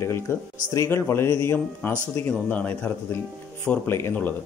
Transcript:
സ്ത്രീകൾ വളരെയധികം ആസ്വദിക്കുന്ന ഒന്നാണ് യഥാർത്ഥത്തിൽ ഫോർ പ്ലേ എന്നുള്ളത്.